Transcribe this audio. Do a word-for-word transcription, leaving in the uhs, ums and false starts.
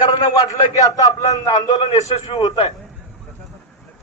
वाटलं की आता आपलं आंदोलन यशस्वी होत आहे.